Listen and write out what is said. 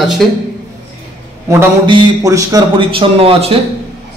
আছে, মোটামুটি পরিষ্কার পরিচ্ছন্ন আছে।